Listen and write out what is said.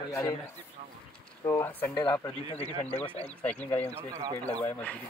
तो संडे था, प्रदीप ने देखी संडे को साइकिलिंग कराई हमसे, फिर पेड़ लगवाए, मजदूरी।